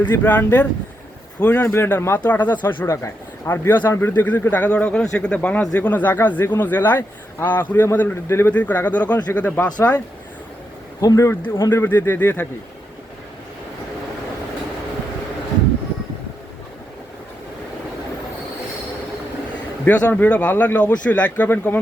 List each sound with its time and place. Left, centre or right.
0.0 s a man's voice: left
2.8 s a man's voice: left
8.5 s a man's voice: centre
11.0 s a man's voice: left
19.8 s a man's voice: centre